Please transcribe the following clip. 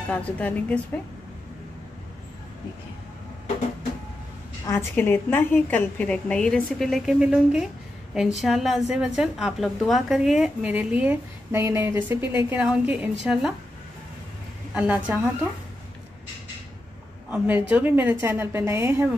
काजू डालेंगे इस पर। देखिए आज के लिए इतना ही, कल फिर एक नई रेसिपी लेके मिलूँगी इंशाअल्लाह अज़्ज़ वजल। आप लोग दुआ करिए मेरे लिए, नई नई रेसिपी लेके आऊँगी इंशाअल्लाह, अल्लाह चाहा तो। और मेरे जो भी मेरे चैनल पे नए हैं।